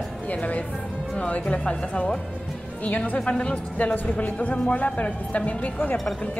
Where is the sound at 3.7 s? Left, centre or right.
Left.